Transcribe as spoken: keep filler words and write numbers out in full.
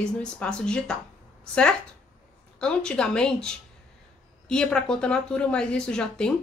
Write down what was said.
No espaço digital, certo? Antigamente ia para conta Natura, mas isso já tem um